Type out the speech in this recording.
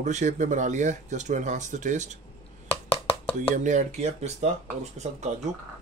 Powder shape में बना लिया है just to enhance the taste. तो ये हमने ऐड किया पिस्ता और उसके साथ काजू।